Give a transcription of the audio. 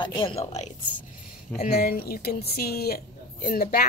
And the lights. And then you can see in the back.